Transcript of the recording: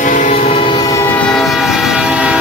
(no speech)